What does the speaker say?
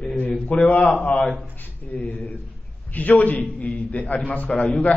これは非常時でありますから、有害。